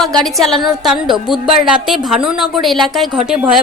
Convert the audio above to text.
গাড়ি চালানোর তাণ্ডব। বুধবার রাতে ভানুনগর এলাকায় ঘটে।